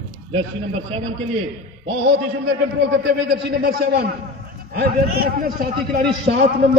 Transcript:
Jersey number 7 के लिए बहुत ही सुंदर कंट्रोल करते हुए Jersey number 7 partner साथी खिलाड़ी 7 नंबर।